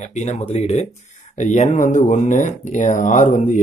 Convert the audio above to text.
பின்னா முதலீடு, என் வந்து 1, ஆர் வந்து